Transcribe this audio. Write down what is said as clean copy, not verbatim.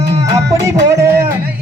அப்படி போடு.